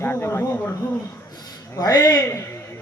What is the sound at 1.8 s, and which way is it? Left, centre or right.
Music, left.